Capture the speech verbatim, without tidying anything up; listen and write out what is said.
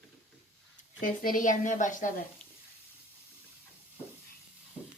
Sesleri gelmeye başladı.